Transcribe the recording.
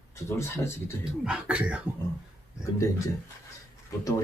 저절로 사라지기도 해요. 아, 그래요? 근데 이제 보통.